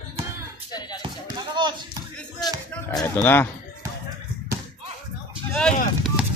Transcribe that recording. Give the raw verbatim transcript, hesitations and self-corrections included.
Ito na.